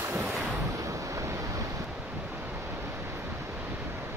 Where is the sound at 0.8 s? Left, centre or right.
Right.